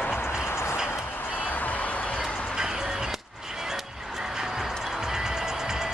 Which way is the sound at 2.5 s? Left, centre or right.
Centre.